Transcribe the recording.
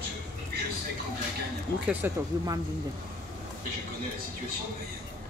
Je sais combien gagne Wicked set of human being dem. Et je connais la situation de Mayenne.